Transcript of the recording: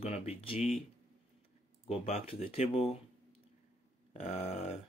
Gonna be G. Go back to the table.